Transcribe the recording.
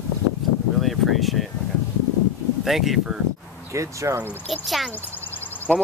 Really appreciate it. Okay. Thank you for Get Junged. Get Junged.